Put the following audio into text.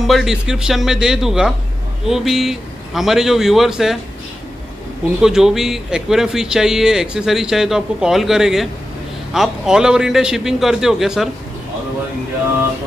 Number description में दे दूंगा। जो भी हमारे जो व्यूअर्स हैं उनको जो भी एक्वेरियम फिश चाहिए, एक्सेसरीज चाहिए तो आपको कॉल करेंगे। आप all over India shipping करते हो क्या sir? All over India. तो।